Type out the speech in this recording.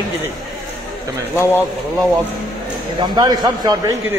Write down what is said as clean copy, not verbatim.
جنيه. تمام. الله أكبر الله أكبر. جمبري 45 جنيه.